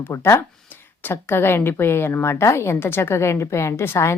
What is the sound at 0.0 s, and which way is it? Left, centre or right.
A woman's voice, left.